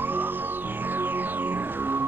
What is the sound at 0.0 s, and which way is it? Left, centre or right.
Music, right.